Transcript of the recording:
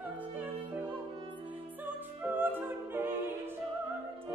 Their fumes, so true to nature.